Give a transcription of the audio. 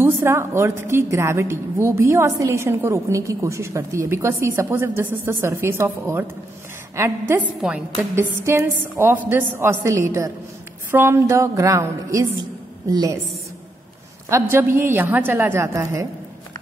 दूसरा, अर्थ की ग्रेविटी, वो भी ऑसिलेशन को रोकने की कोशिश करती है, because see, suppose if this is the surface of earth, at this point the distance of this oscillator from the ground is less. अब जब ये यहां चला जाता है।